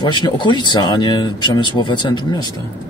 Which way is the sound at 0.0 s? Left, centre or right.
Centre.